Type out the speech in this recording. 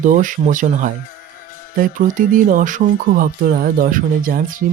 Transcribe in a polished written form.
দোষ মোচন হয়। তাই প্রতিদিন অসংখ্য ভক্তরা দর্শনে যান শ্রী।